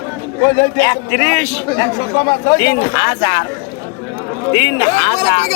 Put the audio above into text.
31, 3000, 3000।